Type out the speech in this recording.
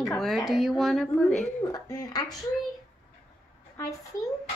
Where do you want to put it? Actually, I think.